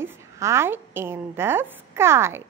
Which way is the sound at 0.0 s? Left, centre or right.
Centre.